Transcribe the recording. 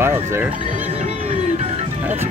Clouds there. That's